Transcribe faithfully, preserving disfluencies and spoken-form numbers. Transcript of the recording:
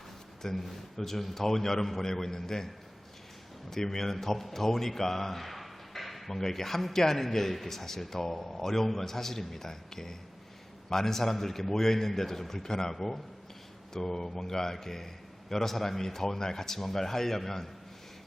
어떤 요즘 더운 여름 보내고 있는데 어떻게 보면 더, 더우니까 뭔가 이렇게 함께하는 게 이렇게 사실 더 어려운 건 사실입니다. 이렇게 많은 사람들 이렇게 모여 있는데도 좀 불편하고 또 뭔가 이렇게 여러 사람이 더운 날 같이 뭔가를 하려면.